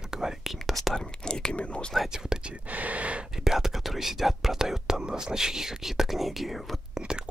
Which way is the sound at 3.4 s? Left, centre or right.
Centre.